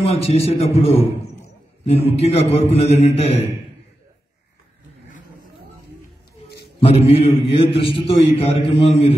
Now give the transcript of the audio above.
చేసేటప్పుడు నేను ముఖ్యంగా కోరుకునేది ఏంటంటే, మరి మీరు ఏ దృష్టితో ఈ కార్యక్రమాలు మీరు